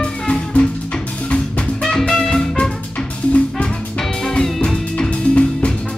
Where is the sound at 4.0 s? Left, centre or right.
Centre.